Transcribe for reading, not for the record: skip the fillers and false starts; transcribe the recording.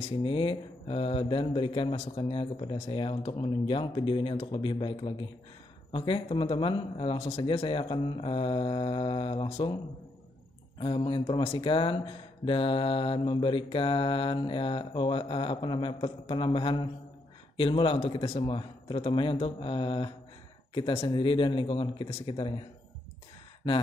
Sini dan berikan masukannya kepada saya untuk menunjang video ini untuk lebih baik lagi. Oke teman-teman, langsung saja saya akan langsung menginformasikan dan memberikan ya apa namanya penambahan ilmu lah untuk kita semua, terutamanya untuk kita sendiri dan lingkungan kita sekitarnya. Nah,